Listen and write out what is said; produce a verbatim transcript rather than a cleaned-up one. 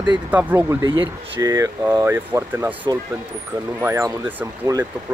De editat vlogul de ieri și uh, e foarte nasol pentru că nu mai am unde să-mi pun laptopul.